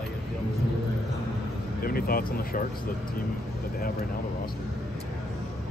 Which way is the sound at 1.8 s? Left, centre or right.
Left.